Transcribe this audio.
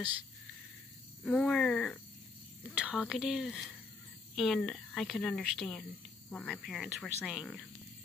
More talkative, and I could understand what my parents were saying.